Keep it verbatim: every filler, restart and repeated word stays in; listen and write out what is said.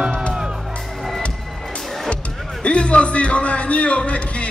Izlazi onaj njihov neki.